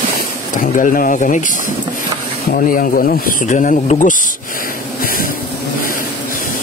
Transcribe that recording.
Tanggal na mga kamigs. Mao ni ang ano, sudlanan og dugos.